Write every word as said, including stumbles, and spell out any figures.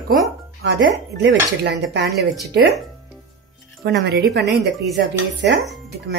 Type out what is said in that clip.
இருக்கும். அதை இதில் வச்சிடலாம். இந்த பேனில் வச்சுட்டு இப்போ நம்ம ரெடி பண்ண இந்த பீஸா பேஸை இதுக்கு மேலே.